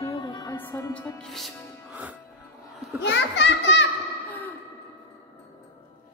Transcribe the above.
Şuraya bak, ay sarımsak gibi şey. Ya.